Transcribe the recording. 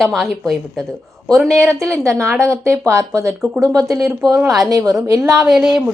போய்விட்டது. ஒரு நேரத்தில் இந்த நாடகத்தை பார்ப்பதற்கு குடும்பத்தில் இருப்பவர்கள் அனைவரும் எல்லா வேலையையும்.